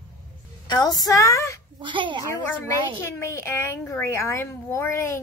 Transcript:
Elsa? What? You are making me angry. I'm warning.